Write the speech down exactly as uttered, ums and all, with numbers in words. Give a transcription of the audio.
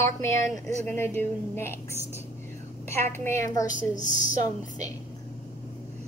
Pac-Man is gonna do next. Pac-Man versus something.